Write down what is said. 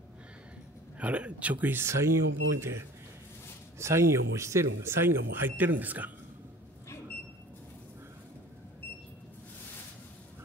あれ、直筆サインを覚えて、サインをもうしてる、サインがもう入ってるんですか。